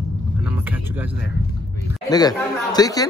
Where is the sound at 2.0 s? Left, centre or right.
Centre.